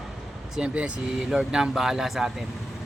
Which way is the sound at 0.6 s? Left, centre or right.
Right.